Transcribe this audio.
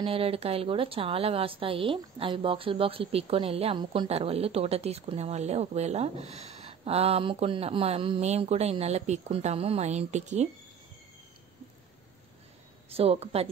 నేరేడుకాయలు కూడా చాలా కాస్తాయి. అవి బాక్సులు బాక్సులు పీక్కొని వెళ్ళి అమ్ముకుంటారు వాళ్ళు, తోట తీసుకునే వాళ్ళే. ఒకవేళ అమ్ముకున్న మేము కూడా ఇన్నెల పీక్కుంటాము మా ఇంటికి. సో ఒక 10.